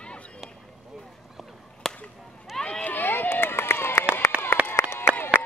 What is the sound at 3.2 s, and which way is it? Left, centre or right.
Run, left.